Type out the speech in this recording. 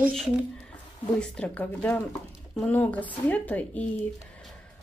Очень быстро, когда много света и.